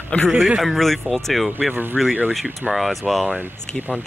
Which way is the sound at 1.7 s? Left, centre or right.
Right.